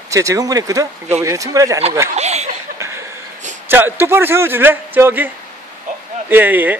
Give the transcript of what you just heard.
쟤 흥분했거든? 그러니까 우리는 충분하지 않는 거야. 자, 똑바로 세워줄래? 저기? 예, 예.